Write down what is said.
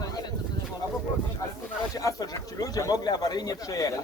Albo podnieść, ale tu na razie asfalt, żeby ci ludzie mogli awaryjnie przejechać.